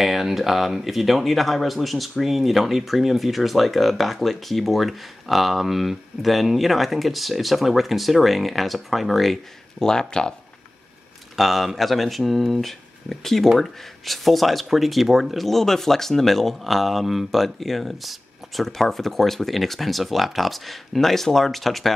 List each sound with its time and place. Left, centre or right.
0.0 s speech: centre
9.8 s speech: centre
11.3 s speech: centre